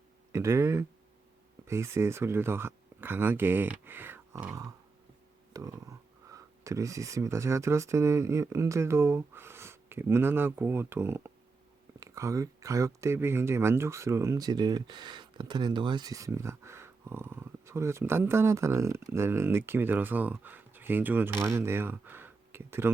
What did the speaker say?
베이스의 소리를 더 강하게 또 들을 수 있습니다. 제가 들었을 때는 이 음질도 무난하고 또 가격 대비 굉장히 만족스러운 음질을 나타낸다고 할 수 있습니다. 소리가 좀 단단하다는 느낌이 들어서 저 개인적으로 좋아하는데요. 이렇게 드럼.